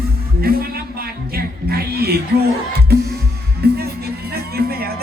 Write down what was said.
ยังมาลำบากแก่งไก่อีกอยู่ นั่งกินนั่งกินไม่อยาก